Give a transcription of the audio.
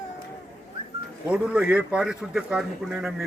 కోడూరులో ఏ పారిశుద్ధ్య కార్మికుడైనా మీరు.